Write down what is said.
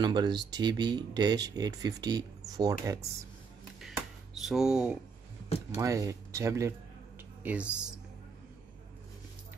Number is TB-854X. So my tablet is